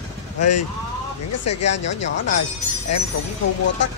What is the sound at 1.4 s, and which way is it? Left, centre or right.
Speech, left.